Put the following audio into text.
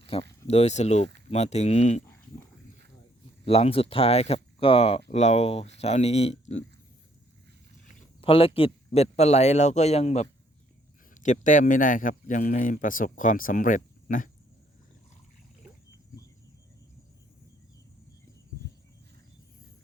ครับโดยสรุปมาถึง หลังสุดท้ายครับ ก็เราเช้านี้ ภารกิจเบ็ดปลาไหลเราก็ยังแบบ เก็บแต้มไม่ได้ครับ ยังไม่ประสบความสำเร็จนะ